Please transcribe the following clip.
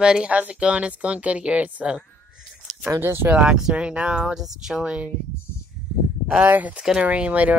Buddy, how's it going? It's going good here. So I'm just relaxing right now, just chilling. It's gonna rain later.